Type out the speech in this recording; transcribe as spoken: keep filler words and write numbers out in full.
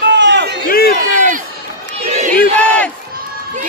Defense! Defense!